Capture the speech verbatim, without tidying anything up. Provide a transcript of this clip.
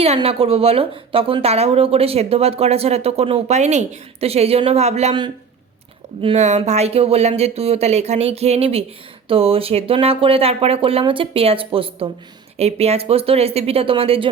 রান্না করবো বলো? তখন তাড়াহুড়ো করে সেদ্ধ ভাত করা ছাড়া তো কোনো উপায় নেই। তো সেই জন্য ভাবলাম, ভাইকেও বললাম যে তুইও তাহলে এখানেই খেয়ে নিবি। তো সেদ্ধ না করে তারপরে করলাম হচ্ছে পেঁয়াজ পোস্ত। এই পেঁয়াজ পোস্ত রেসিপিটা তোমাদের জন্য।